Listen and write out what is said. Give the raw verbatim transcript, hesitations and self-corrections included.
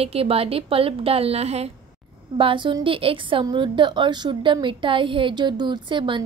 के बाद ही पल्प डालना है। बासुंदी एक समृद्ध और शुद्ध मिठाई है जो दूध से बन।